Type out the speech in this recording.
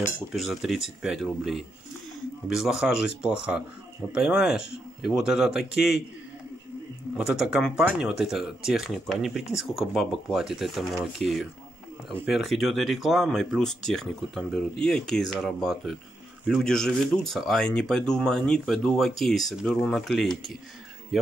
Купишь за 35 рублей. Без лоха жизнь плоха. Ну, понимаешь? И вот этот Окей, вот эта компания, вот эта технику, они, прикинь, сколько бабок платят этому Окею. Во-первых, идет и реклама, и плюс технику там берут. И Окей зарабатывают. Люди же ведутся, а я не пойду в Магнит, пойду в Окей, соберу наклейки. Я